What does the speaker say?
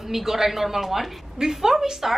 Mie goreng normal one. Before we start,